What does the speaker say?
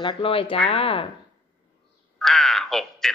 หลักร้อยจ้า 5 6 7